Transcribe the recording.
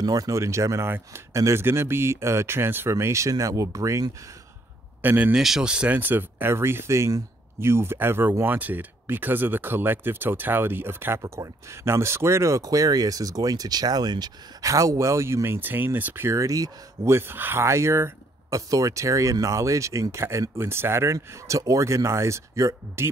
North Node in Gemini, and there's going to be a transformation that will bring an initial sense of everything you've ever wanted because of the collective totality of Capricorn. Now, the square to Aquarius is going to challenge how well you maintain this purity with higher authoritarian knowledge in Saturn to organize your deep